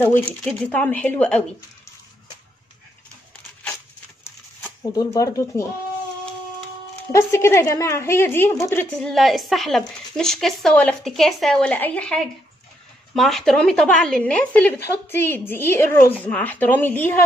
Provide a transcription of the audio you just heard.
زودي، بتدي طعم حلو قوي. ودول برضو اتنين بس كده يا جماعة. هي دي بودرة السحلب، مش قصة ولا افتكاسة ولا اي حاجة. مع احترامي طبعا للناس اللي بتحط دقيق الرز، مع احترامي ليها.